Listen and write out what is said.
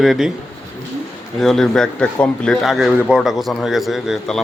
Ready, অলির ব্যাগটা complete. আগে ওই যে বড়টা গোছানো হয়ে গেছে, যে তালা।